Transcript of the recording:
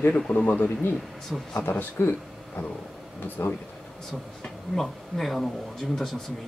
れるこの間取りに新しく仏壇を入れた。そうです。今ね、自分たちの住む。